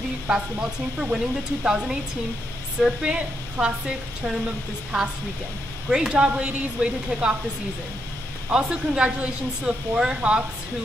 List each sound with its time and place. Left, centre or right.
0.3 s a woman's voice: centre
5.9 s a woman's voice: centre
8.5 s a woman's voice: centre